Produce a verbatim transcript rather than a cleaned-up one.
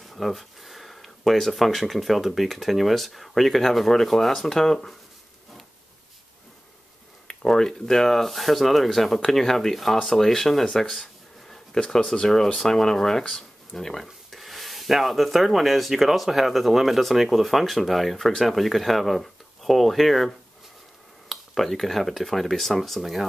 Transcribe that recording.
of ways a function can fail to be continuous. Or you could have a vertical asymptote. Or the, here's another example. Couldn't you have the oscillation as x gets close to zero of sine one over x? Anyway. Now, the third one is you could also have that the limit doesn't equal the function value. For example, you could have a hole here, but you could have it defined to be some, something else.